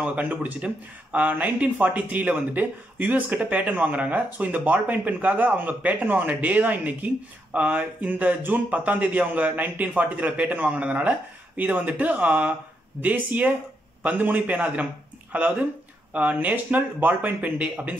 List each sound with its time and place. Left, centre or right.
0.0 s speech: right